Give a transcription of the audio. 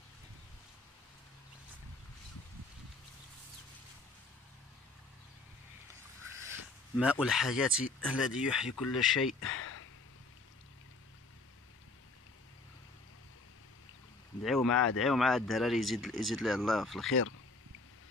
ماء الحياة الذي يحيي كل شيء. دعيو معاه، دعيو معاه الدراري، يزيد له الله في الخير.